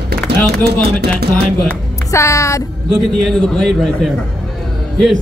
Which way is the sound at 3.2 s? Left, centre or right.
Centre.